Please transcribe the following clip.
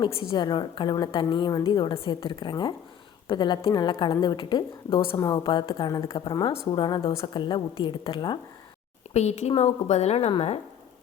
Mixie ஜாரில் கழுவுன தண்ணியை வந்து இதோட சேர்த்துருக்குறேங்க. இப்போ இது எல்லாத்தையும் நல்லா கலந்து விட்டுட்டு தோசை மாவு பதத்துக்கு ஆனதுக்கப்புறமா சூடான தோசைக்கல்லில் ஊற்றி எடுத்துடலாம். இப்போ இட்லி மாவுக்கு பதிலாக நம்ம